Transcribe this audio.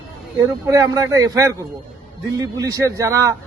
এর উপরে আমরা একটা এফআইআর করব। দিল্লি পুলিশের যারা